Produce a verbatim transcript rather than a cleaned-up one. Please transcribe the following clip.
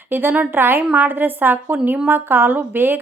ಇದನ್ನು ಟ್ರೈ ಮಾಡಿದ್ರೆ ಸಾಕು, ನಿಮ್ಮ ಕಾಲು ಬೇಗ.